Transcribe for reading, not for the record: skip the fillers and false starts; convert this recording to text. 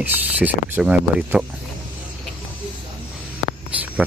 Sisi Sungai Barito.